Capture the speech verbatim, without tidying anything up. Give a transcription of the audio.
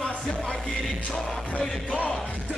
Myself, I get in trouble, I pray to God.